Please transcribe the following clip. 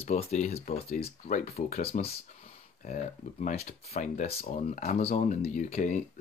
His birthday's right before Christmas. We've managed to find this on Amazon in the UK.